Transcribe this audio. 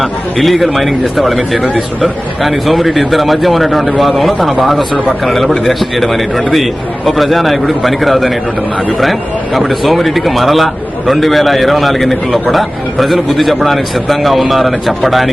Illegal mining చేస్తే వాళ్ళ మీద చర్యలు తీసుకుంటారు. కానీ సోమిరెడ్డి ఇద్దరి మధ్య ఉన్నటువంటి వివాదంలో తన భాగస్తుడు పక్కన నిలబడి దీక్ష చేయడం అనేటువంటిది ఓ ప్రజానాయకుడికి పనికిరాదు అనేటువంటిది నా అభిప్రాయం. కాబట్టి సోమిరెడ్డికి మరలా 2024 ఎన్నికల్లో కూడా ప్రజలు బుద్ధి చెప్పడానికి సిద్ధంగా ఉన్నారని చెప్పడానికి.